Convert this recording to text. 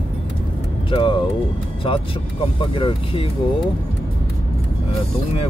자, 좌측 깜빡이를 켜고 동해.